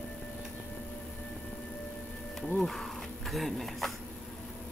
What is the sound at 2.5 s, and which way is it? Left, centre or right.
Speech, centre.